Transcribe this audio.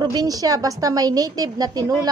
Probinsya, basta may native na tinola.